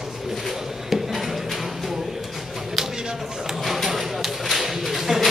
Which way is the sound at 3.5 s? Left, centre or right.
Centre.